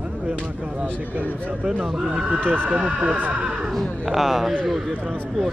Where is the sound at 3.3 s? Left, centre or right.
Right.